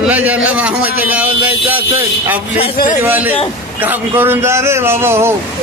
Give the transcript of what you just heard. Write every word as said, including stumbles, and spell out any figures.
ज्यांना मामाच्या गावाला जायचं असेल, आपले इस्त्रीवाले काम करून जा रे बाबा हो.